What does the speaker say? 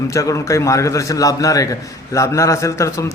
तुमच्याकडून काही मार्गदर्शन लाभणार आहे का? लाभणार असेल तर.